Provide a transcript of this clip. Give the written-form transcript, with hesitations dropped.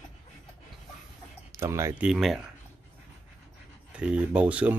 Tầm này ti mẹ thì bầu sữa.